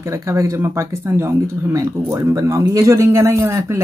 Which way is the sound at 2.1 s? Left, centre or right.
Right.